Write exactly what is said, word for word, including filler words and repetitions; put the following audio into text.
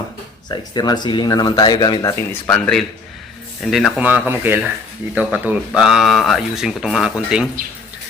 Sa external ceiling na naman tayo, gamit natin spandrel. And then ako mga kamukil, dito patul uh, ayusin ko itong mga kunting.